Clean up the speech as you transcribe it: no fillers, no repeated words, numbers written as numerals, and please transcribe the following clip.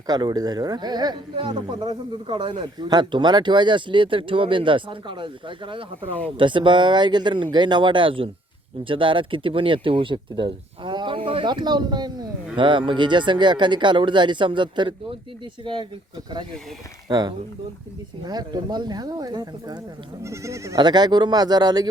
कालवडी झाली बरं. आता 1500 दूध काढायला नाही. हा, तुम्हाला ठेवायची असली तर ठेवा बिंदास. छान काढायचं, काय करायचं, हात राहावं. तसं बघायला गेलं तर गाई नवाड आहे अजून, तुमच्या दारात किती पण येते होऊ शकते अजून. दात लावलं नाही ना. हा, मग ह्याच्या संग एखादी कालवड झाली समजा तर. 2-3 दिवशी काय करायचे? हा. 2-3 दिवशी. नाही, तुम्हाला न्या जावं काय करणार? आता काय करू, माझा आलं की.